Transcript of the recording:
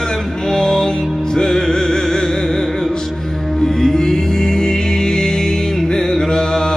De montes y negra.